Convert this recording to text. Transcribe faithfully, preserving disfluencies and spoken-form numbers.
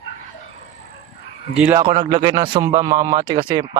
Hindi lang ako naglagay ng sumba mga mati kasi.